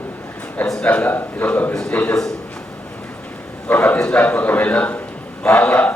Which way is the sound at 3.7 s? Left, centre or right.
Left.